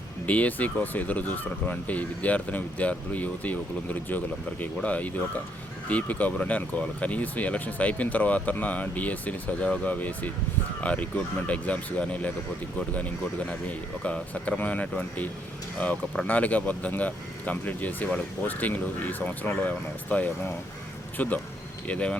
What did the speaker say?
DSC కోసం ఎదురు చూస్తున్నటువంటి విద్యార్థిని విద్యార్థులు, యువతి యువకులు, నిరుద్యోగులందరికీ కూడా ఇది ఒక తీపి కబురు అని అనుకోవాలి. కనీసం ఎలక్షన్స్ అయిపోయిన తర్వాత డిఎస్సిని సజావుగా వేసి ఆ రిక్రూట్మెంట్ ఎగ్జామ్స్ కానీ లేకపోతే ఇంకోటి కానీ ఇంకోటి కానీ అవి ఒక సక్రమమైనటువంటి ఒక ప్రణాళికాబద్ధంగా కంప్లీట్ చేసి వాళ్ళకి పోస్టింగ్లు ఈ సంవత్సరంలో ఏమైనా వస్తాయేమో చూద్దాం. ఏదేమైనా.